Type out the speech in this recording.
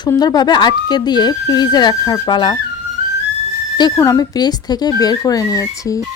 সুন্দরভাবে আটকে দিয়ে ফ্রিজে রাখার পালা। দেখুন, আমি ফ্রিজ থেকে বের করে নিয়েছি।